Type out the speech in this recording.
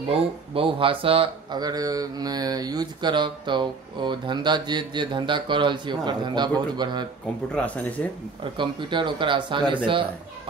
बहुभाषा अगर यूज करब तऽ ओ धंधा जे जे धंधा कऽ रहल छी ओकर धंधा बहुत बढ़त। कंप्यूटर आसानी से और कंप्यूटर ओकर आसानीसँ।